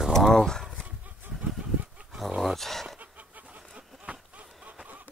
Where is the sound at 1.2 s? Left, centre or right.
Right.